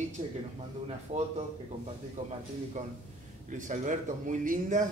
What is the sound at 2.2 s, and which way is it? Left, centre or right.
A man's voice, right.